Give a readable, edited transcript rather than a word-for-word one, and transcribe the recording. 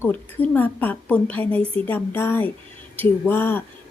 ฏขึ้นมาปะปนภายในสีดำได้ ถือว่า